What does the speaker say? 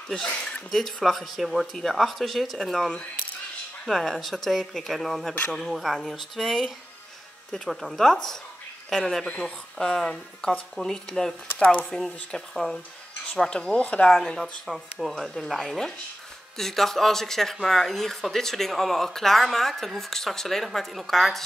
Dus dit vlaggetje wordt die erachter zit. En dan, nou ja, een satéprik. En dan heb ik dan Hoera Niels 2. Dit wordt dan dat. En dan heb ik nog, ik kon niet leuk touw vinden, dus ik heb gewoon zwarte wol gedaan. En dat is dan voor de lijnen. Dus ik dacht, als ik zeg maar in ieder geval dit soort dingen allemaal al klaar maak, dan hoef ik straks alleen nog maar het in elkaar te